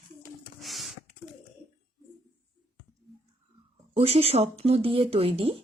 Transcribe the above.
ও সে স্বপ্ন দিয়ে তৈরি।